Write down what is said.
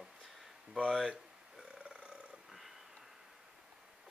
But.